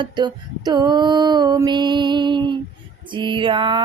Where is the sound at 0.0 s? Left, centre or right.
Centre.